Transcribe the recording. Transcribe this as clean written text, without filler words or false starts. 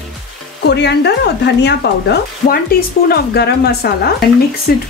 Coriander or dhania powder, 1 teaspoon of garam masala, and mix it